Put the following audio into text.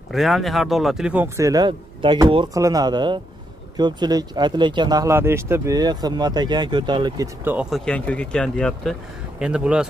Реальный xaridorlar telefon qilsanglar, договор qilinadi. Ko'pchilik aytilayotgan narxlarni eshitib, qimmat ekan, ko'tarilib ketibdi, oq ekan, ko'k ekan deyapti. Endi bular.